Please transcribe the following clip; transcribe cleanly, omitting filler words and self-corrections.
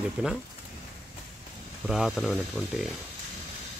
చెప్పిన పురాతనమైనటువంటి.